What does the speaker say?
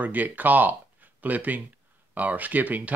Get caught flipping or skipping.